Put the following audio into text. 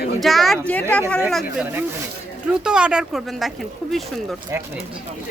যার যেটা ভালো লাগবে দ্রুত অর্ডার করবেন। দেখেন খুবই সুন্দর। এক মিনিট।